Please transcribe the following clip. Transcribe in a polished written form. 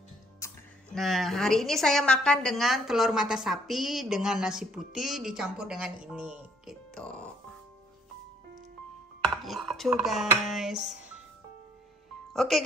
Nah, hari ini saya makan dengan telur mata sapi dengan nasi putih dicampur dengan ini gitu. Gitu guys. Oke.